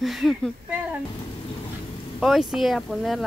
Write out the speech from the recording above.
Espérame. Hoy sí a poner.